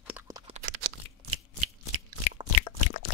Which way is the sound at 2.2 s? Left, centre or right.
Left.